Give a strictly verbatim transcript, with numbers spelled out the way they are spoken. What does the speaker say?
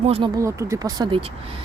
Можна було туди посадити.